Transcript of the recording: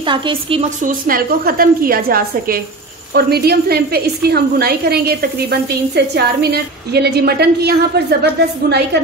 ताकि इसकी मखसूस स्मेल को ख़त्म किया जा सके। और मीडियम फ्लेम पे इसकी हम बुनाई करेंगे तकरीबन 3 से 4 मिनट। ये ले जी, मटन की यहाँ पर ज़बरदस्त बुनाई करने।